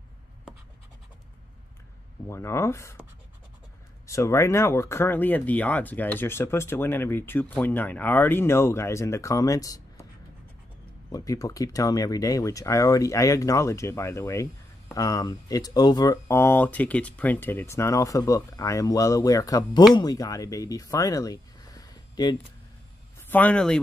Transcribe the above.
One off. So right now, we're currently at the odds, guys. You're supposed to win every 2.9. I already know, guys, in the comments, what people keep telling me every day, which I acknowledge it, by the way. It's over all tickets printed. It's not off a book. I am well aware. Kaboom, we got it, baby. Finally. Dude, finally.